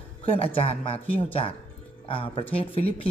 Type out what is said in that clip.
เพื่อนอาจารย์มาเที่ยวจาก ประเทศฟิลิปปินส์